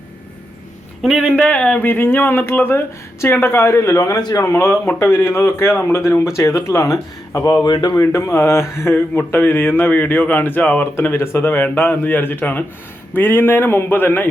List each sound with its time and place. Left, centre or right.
1.0 s speech: centre
1.4 s speech: centre
1.8 s speech: left
4.2 s speech: left
4.4 s speech: left
7.6 s speech: left
7.9 s speech: left